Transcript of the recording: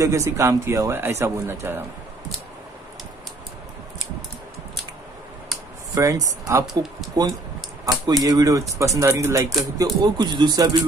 जगह से काम किया हुआ है, ऐसा बोलना चाह रहा हूँ। फ्रेंड्स, आपको ये वीडियो पसंद आ रही है तो लाइक कर सकते हो और कुछ दूसरा भी।